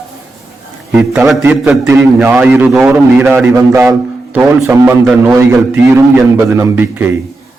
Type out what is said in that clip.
இத்தல தீர்த்தத்தில் ஞாயிறு தோறும் நீராடி வந்தால் தோல் சம்பந்த நோய்கள் தீரும் என்பது நம்பிக்கை.